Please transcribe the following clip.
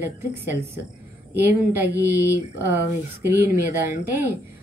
Electric cells ఏముంటాయి screen మీద అంటే?